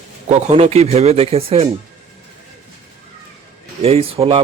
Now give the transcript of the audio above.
কখনো কি ভেবে দেখেছেন এই ছোলা?